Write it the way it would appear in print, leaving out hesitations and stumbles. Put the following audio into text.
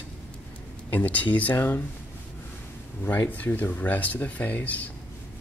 In the T-zone, right through the rest of the face.